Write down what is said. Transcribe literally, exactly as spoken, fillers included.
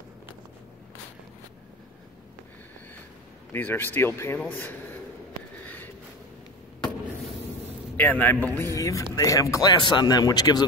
These are steel panels. And I believe they have glass on them, which gives it